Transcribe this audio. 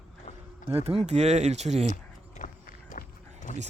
내 등 뒤에 일출이.